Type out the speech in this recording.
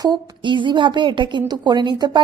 খুব ইজিভাবে এটা কিন্তু করে নিতে পারবেন।